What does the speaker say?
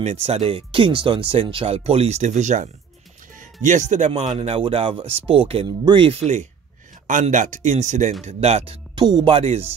Limits at the Kingston Central Police Division. Yesterday morning, I would have spoken briefly on that incident that two bodies.